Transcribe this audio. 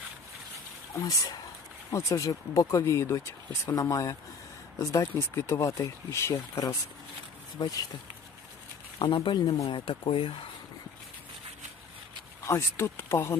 Ось, оце вже бокові йдуть. Ось вона має здатність квітувати іще раз. Бачите? Анабель не має такої. Ось тут пагон.